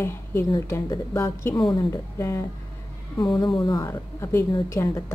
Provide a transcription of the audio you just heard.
250. ബാക്കി മൂന്നുണ്ട്, 3 3 6, അപ്പോൾ 256.